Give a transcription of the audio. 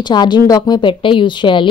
Charging dock మీద పెట్టే use చేయాలి.